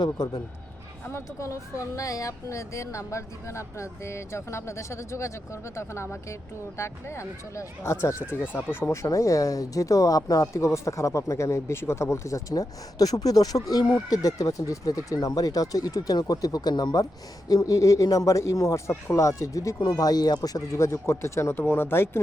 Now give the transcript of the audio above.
করবেন? আমার তো কোনো ফোন নাই, আপনাদের নাম্বার দিবেন, আপনাদের যখন আপনাদের সাথে যোগাযোগ করবে তখন আমাকে একটু ডাকলে আমি চলে আসবো। আচ্ছা আচ্ছা, ঠিক আছে আপু, সমস্যা নাই। যেহেতু আপনার আর্থিক অবস্থা খারাপ, আপনাকে আমি বেশি কথা বলতে চাচ্ছি না। তো সুপ্রিয় দর্শক, এই মুহূর্তে দেখতে পাচ্ছেন ডিসপ্লেতে একটি নাম্বার, এটা হচ্ছে ইউটিউব চ্যানেল কর্তৃপক্ষের নাম্বার। এই নাম্বারে ইমো হোয়াটসঅ্যাপ খোলা আছে। যদি কোনো ভাই এই আপুর সাথে যোগাযোগ করতে চান অথবা ওনার দায়িত্ব।